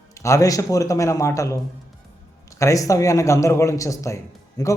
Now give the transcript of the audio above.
ఆవేశపూరితమైన మాటలు క్రైస్తవ్యాన్ని గందరగోళం చేస్తాయి. ఇంకో.